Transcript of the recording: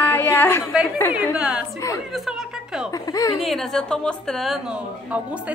Tudo bem, meninas? Ficou lindo seu macacão. Meninas, eu tô mostrando alguns